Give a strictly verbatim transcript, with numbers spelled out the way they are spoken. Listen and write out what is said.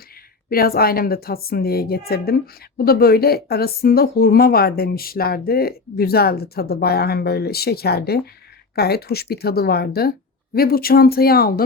Biraz ailem de tatsın diye getirdim. Bu da böyle arasında hurma var demişlerdi. Güzeldi tadı bayağı, hem böyle şekerli. Gayet hoş bir tadı vardı. Ve bu çantayı aldım.